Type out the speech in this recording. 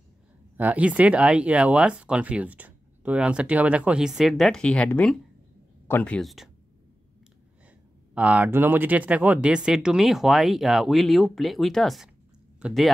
He said I was confused. তো এর আনসারটি হবে দেখো, he said that he had been confused. আর 2 নম্বর যেটি আছে দেখো, they said to me, why will you play with us? তো দে।